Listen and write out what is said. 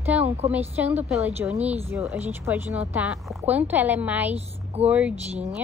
Então, começando pela Dionísio, a gente pode notar o quanto ela é mais gordinha.